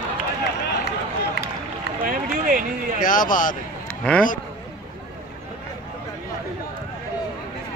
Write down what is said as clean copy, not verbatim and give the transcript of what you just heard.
क्या बात है। हैं?